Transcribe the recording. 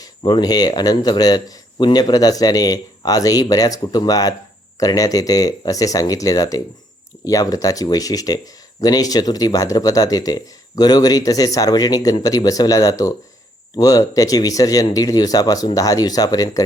म्हणून हे अनंत व्रत पुण्यप्रद असल्याने आजही बऱ्याच कुटुंबात करण्यात येते असे सांगितले जाते. या व्रताची वैशिष्ट्ये: गणेश चतुर्थी भाद्रपदात येते. घरोघरी तसेच सार्वजनिक गणपती बसवला जातो व त्याचे विसर्जन 1.5 दिवसापासून 10 दिवसापर्यंत.